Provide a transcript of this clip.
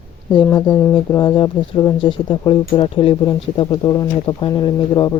જય માતાજી મિત્રો, આજે આપણે ચડવાનું છે સીતાફળી ઉપર. આ ઠેલી ભરીને સીતાફળ તોડવાના છે. તો ફાઇનલી મિત્રો, આપણે.